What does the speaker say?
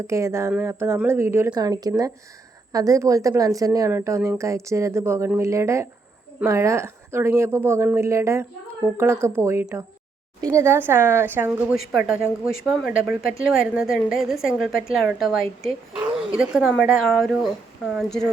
ഏതാന്ന്. അപ്പോൾ നമ്മൾ വീഡിയോയിൽ കാണിക്കുന്ന അതേപോലത്തെ പ്ലാന്റ്സ് തന്നെയാണ് കേട്ടോ നിങ്ങൾക്ക് അയച്ചു തരുന്നത്. ബോഗൺവില്ലയുടെ മഴ തുടങ്ങിയപ്പോൾ ബോഗൺവില്ലയുടെ പൂക്കളൊക്കെ പോയി കേട്ടോ. പിന്നെ ഇതാ ശംഖുപുഷ്പം കേട്ടോ. ശംഖുപുഷ്പം ഡബിൾ പെറ്റൽ വരുന്നതുണ്ട്. ഇത് സിംഗിൾ പെറ്റലാണ് കേട്ടോ, വൈറ്റ്. ഇതൊക്കെ നമ്മുടെ ആ ഒരു 5 രൂപ.